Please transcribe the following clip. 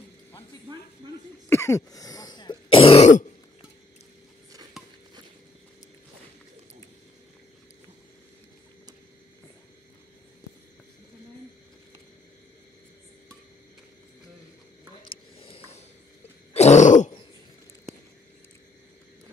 1 6. 1 1 6.